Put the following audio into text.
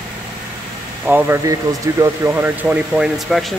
All of our vehicles do go through 120 point inspection.